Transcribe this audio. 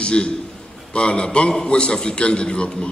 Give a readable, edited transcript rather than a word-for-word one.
Par la Banque ouest-africaine de développement.